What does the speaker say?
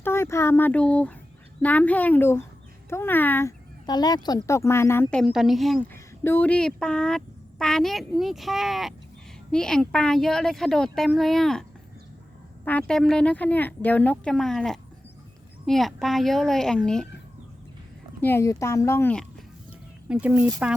ต้อยพามาดู น้ำแห้งดู ทุ่งนาตอนแรกฝนตกมาน้ำเต็มตอนนี้แห้ง ดูดิปลานี่แค่ นี่แอ่งปลาเยอะเลยค่ะโดดเต็มเลยอะ ปลาเต็มเลยนะคะเนี่ย เดี๋ยวนกจะมาแหละ เนี่ยปลาเยอะเลยแอ่งนี้ เนี่ยอยู่ตามร่องเนี่ย มันจะมีปลา